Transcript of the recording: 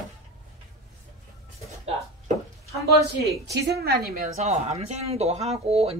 자, 한 번씩 지생란이면서 암생도 하고.